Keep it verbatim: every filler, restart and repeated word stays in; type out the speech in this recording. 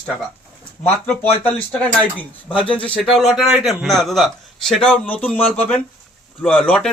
টাকা, মাত্র পঁয়তাল্লিশ টাকায় নাইটি। ভাবছেন যে সেটাও লটের আইটেম? না দাদা, সেটাও নতুন মাল পাবেন লটের।